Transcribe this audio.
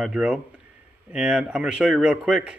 Drill. And I'm going to show you real quick.